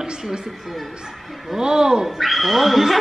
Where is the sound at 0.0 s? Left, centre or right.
Right.